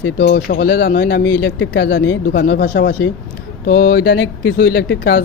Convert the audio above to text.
তো সকলে জানইন আমি ইলেকট্রিক কাজ আনি দোকানর পাশাপাশি। তো ইদানিং কিছু ইলেকট্রিক কাজ।